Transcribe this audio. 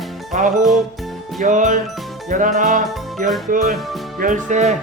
아홉, 열, 11, 12, 13.